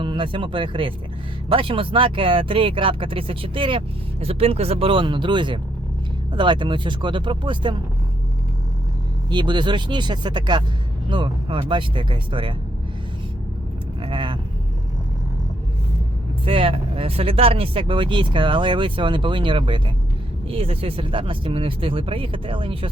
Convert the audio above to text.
На цьому перехресті. Бачимо знак 3.34, зупинку заборонено, друзі. Ну, давайте ми цю шкоду пропустимо. Їй буде зручніше, це така, ну, от бачите, яка історія. Це солідарність якби водійська, але ви цього не повинні робити. І за цієї солідарності ми не встигли проїхати, але нічого.